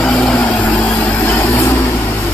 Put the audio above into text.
(no speech)